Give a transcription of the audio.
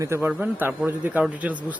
নিতে পারবেন। তারপরে যদি কারো ডিটেলস বুঝতে